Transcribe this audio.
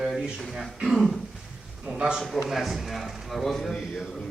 Рішення, ну, наше про внесення на розгляд. Ні, я.